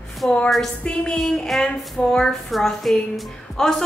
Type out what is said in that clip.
For steaming and for frothing. Also,